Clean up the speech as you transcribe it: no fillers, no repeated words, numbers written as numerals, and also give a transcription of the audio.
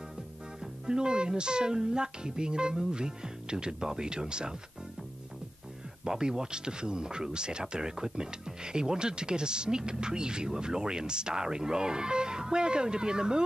Lorien is so lucky being in the movie, tooted Bobby to himself. Bobby watched the film crew set up their equipment. He wanted to get a sneak preview of Lorien's starring role. We're going to be in the movie.